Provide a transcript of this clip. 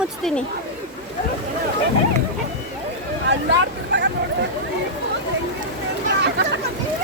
ಮುಚ್ತೀನಿ.